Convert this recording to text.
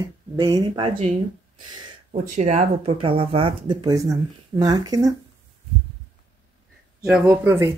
Bem limpadinho. Vou tirar, vou pôr pra lavar depois na máquina. Já vou aproveitar.